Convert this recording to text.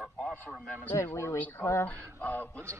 Offer amendments. Good wee wee, Claire. Lindsey.